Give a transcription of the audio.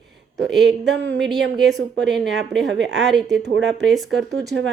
તો એકદમ medium gas ઉપર એને આપણે હવે આ રીતે થોડા પ્રેસ કરતું જવાનું.